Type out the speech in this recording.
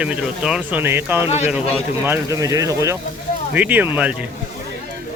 મિત્રો, 351 રૂપિયાનો ભાવ છે. માલ તમે જોઈ શકો છો, મીડિયમ માલ છે.